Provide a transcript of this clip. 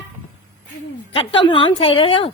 กัดต้นหอมใส่เร็วๆ